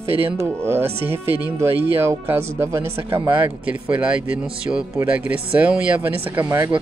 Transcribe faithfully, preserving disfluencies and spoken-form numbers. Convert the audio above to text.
Referindo, uh, se referindo aí ao caso da Wanessa Camargo, que ele foi lá e denunciou por agressão e a Wanessa Camargo.